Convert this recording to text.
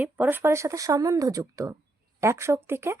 পরস্পরের সাথে সম্বন্ধযুক্ত, এক শক্তিকে